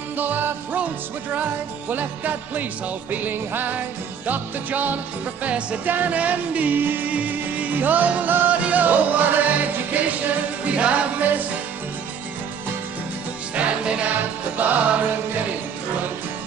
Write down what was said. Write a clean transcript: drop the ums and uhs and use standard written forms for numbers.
Though our throats were dry, we left that place all feeling high. Dr. John, Professor Dan and me. Oh, Lordy, oh, what education we have missed. Standing at the bar and getting drunk.